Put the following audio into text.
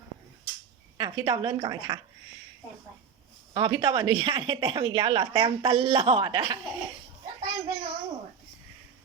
อ่ะพี่ตอมเริ่มก่อนค่ะ แต่ไป อ๋อพี่ตอมอนุญาตให้แต้มอีกแล้วเหรอแต้มตลอดอะ ก็แต้มเป็นน้องหนูอะ